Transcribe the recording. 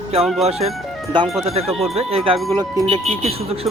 কেমন বয়সের, দাম কত টাকা পড়বে, এই গাভীগুলো কিনলে কী কী সুযোগ।